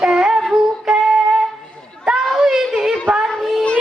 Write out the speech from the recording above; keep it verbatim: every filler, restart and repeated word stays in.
বুকে তাওহীদি বাণী।